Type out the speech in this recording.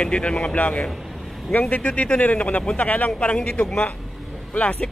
Dito ng mga vlogger. Hanggang dito na rin ako napunta, kaya lang parang hindi tugma. Classic.